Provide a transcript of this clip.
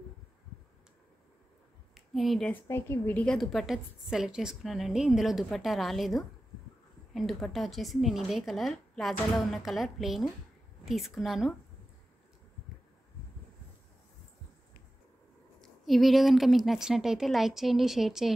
నేను ఈ డ్రెస్ పైకి విడిగా దుపట్టా సెలెక్ట్ చేసుకున్నానండి. ఇందులో దుపట్టా రాలేదు. అండ్ దుపట్టా వచ్చేసి నేను ఇదే కలర్ ప్లాజాలో ఉన్న కలర్ ప్లెయిన్ తీసుకున్నాను. ఈ వీడియో కనుక మీకు నచ్చినట్టయితే లైక్ చేయండి, షేర్ చేయండి.